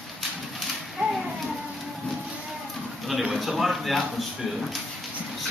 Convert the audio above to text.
But anyway, to lighten the atmosphere.